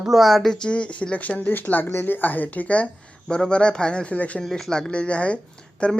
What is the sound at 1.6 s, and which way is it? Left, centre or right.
Speech, left.